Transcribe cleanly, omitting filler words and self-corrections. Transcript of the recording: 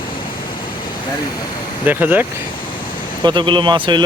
দেখা যাক কতগুলো মাছ হইল।